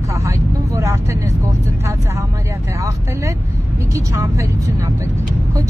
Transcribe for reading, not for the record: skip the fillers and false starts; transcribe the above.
Հայտնում, որ արդեն այս գործընթացը համարյա թե հաղթել են, մի քիչ համբերություն ա պետք։ Քո։